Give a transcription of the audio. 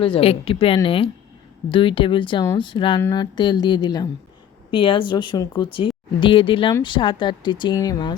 একটি প্যানে 2 টেবিল চামচ রান্নার তেল দিয়ে দিলাম। পেঁয়াজ রসুন কুচি দিয়ে দিলাম 7-8টি চিংড়ি মাছ।